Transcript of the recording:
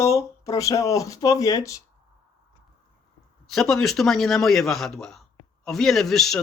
Proszę o odpowiedź. Co powiesz, Tumanie, na moje wahadła? O wiele wyższe.